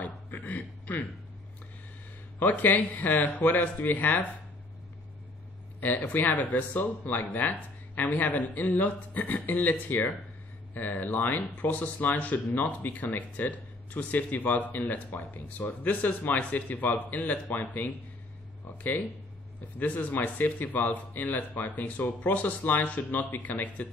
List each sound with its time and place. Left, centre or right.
0.0 s a sound: left
2.3 s speech: left
5.8 s speech: left